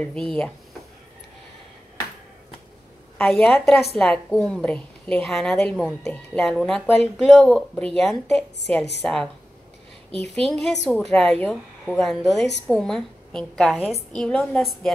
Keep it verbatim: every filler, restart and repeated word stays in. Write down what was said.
Volvía. Allá tras la cumbre lejana del monte, la luna cual globo brillante se alzaba y finge su rayo jugando de espuma, encajes y blondas de.